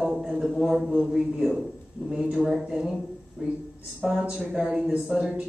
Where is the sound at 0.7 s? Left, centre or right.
Centre.